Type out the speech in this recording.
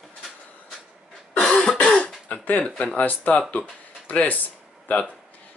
And then when I start to press that